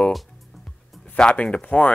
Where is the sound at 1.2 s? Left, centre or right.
Centre.